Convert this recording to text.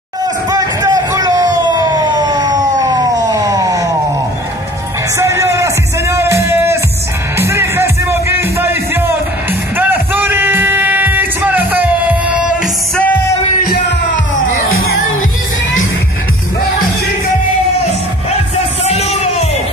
¡Espectáculo! Señoras y señores, 35ª edición de la Zurich Maratón Sevilla. ¡Vamos, chicos! ¡Ese saludo!